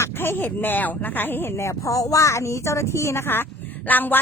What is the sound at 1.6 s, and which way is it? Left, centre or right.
Speech, left.